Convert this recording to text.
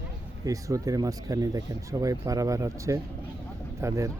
এই স্রোতের মাঝখানে দেখেন সবাই পারাপার হচ্ছে তাদের।